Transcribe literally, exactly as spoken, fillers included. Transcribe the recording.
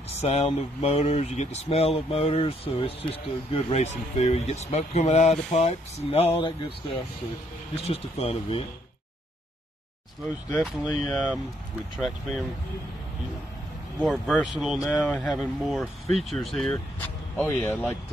The sound of motors, you get the smell of motors, so it's just a good racing feel. You get smoke coming out of the pipes and all that good stuff, so it's just a fun event. Most definitely, um, with tracks being more versatile now and having more features here, oh yeah, I like.